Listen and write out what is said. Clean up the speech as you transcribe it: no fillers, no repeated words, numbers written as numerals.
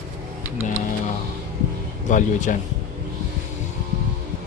Na value dyan.